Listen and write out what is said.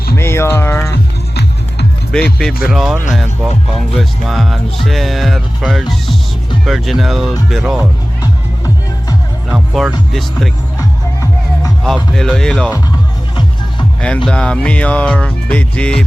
Mayor BP Biron, ayan po, Congressman Sir Ferjenel Biron ng 4th District of Iloilo and Mayor BG.